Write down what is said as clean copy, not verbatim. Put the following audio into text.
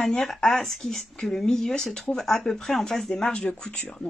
Manière à ce que le milieu se trouve à peu près en face des marges de couture.